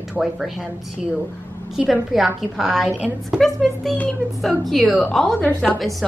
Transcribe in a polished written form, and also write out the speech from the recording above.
Toy for him to keep him preoccupied, and it's Christmas themed. It's so cute. All of their stuff is so